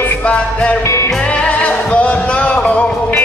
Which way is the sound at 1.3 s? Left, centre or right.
Left.